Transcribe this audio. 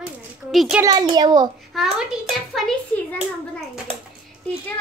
Teacher ला लिया वो। हाँ, वो teacher funny season हम बनाएंगे। टीचर।